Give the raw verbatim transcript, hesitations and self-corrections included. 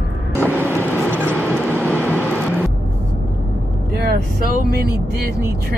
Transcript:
There are so many Disney